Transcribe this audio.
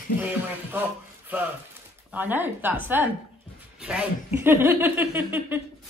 We will go for I know, that's them. Train.